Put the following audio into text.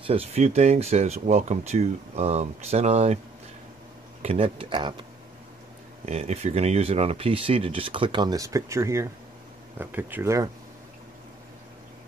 Says a few things. Says welcome to Seneye Connect app. And if you're going to use it on a PC, to just click on this picture here, that picture there.